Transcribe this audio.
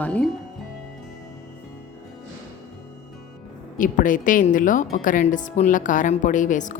ఇప్పుడైతే ఇందులో ఒక 2 స్పూన్ల కారం పొడి వేసుకోవాలి.